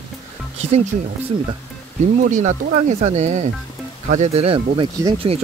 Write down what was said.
기생충이 없습니다. 민물이나 또랑에 사는 가재들은 몸에 기생충이